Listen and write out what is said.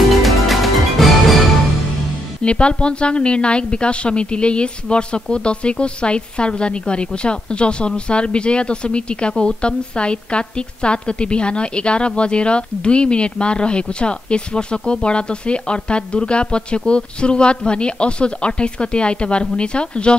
नेपाल पञ्चाङ्ग निर्णायक विकास समितिले यस वर्षको दशैंको साइत सार्वजनिक गरेको छ। जसअनुसार विजया दशमी टीकाको उत्तम साइत कार्तिक 7 गते बिहान 11:02 रहेको छ। यस वर्षको बडा दशैं अर्थात् दुर्गा पक्षको सुरुवात भने असोज 28 गते आइतबार हुनेछ। जस।